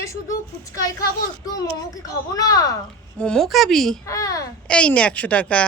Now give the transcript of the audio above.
শুধু ফুচকাই খাবো, একটু মোমো কি খাবো না? মোমো খাবি? হ্যাঁ। এই নে 100 টাকা।